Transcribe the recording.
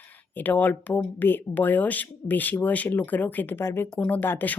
এটা অল্প বয়স, বেশি বয়সের লোকেরাও খেতে পারবে, কোনো দাঁতে।